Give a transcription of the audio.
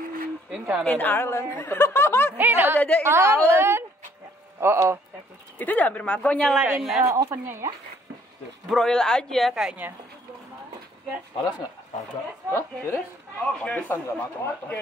In Canada. In Ireland. In Ada aja in Ireland. Oh. Itu udah hampir matang Gue nyalain ovennya ya. Broil aja kayaknya. Panas nggak? Oh, serius? Pantesan nggak matang-matang.